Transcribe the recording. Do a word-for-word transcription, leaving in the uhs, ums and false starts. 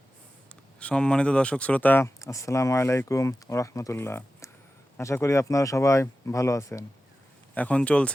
সম্মানিত দর্শক শ্রোতা, আসসালামু আলাইকুম রহমতুল্লাহ। আশা করি আপনারা সবাই ভালো আছেন। এখন চলছে।